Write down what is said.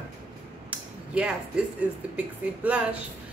Yes, this is the Pixi Blush.